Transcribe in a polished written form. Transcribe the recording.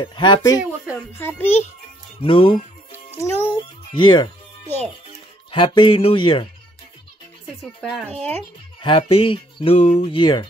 Happy. Happy. New. New. Year. Year. Happy New Year. Say too fast. Year. Happy New Year.